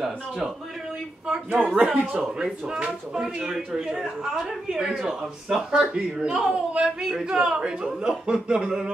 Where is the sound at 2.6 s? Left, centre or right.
Right.